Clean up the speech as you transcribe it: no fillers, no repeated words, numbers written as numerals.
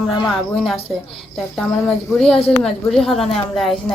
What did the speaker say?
আমরা মা বোন আছে, তো একটা আমার মজবুরি আছে, মজবুরির কারণে আমরা আইছি না।